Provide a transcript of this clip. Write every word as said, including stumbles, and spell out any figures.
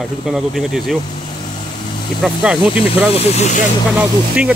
Ajuda o canal do Tinga Tizil. E pra ficar junto e misturado, você se inscreve no canal do Tinga.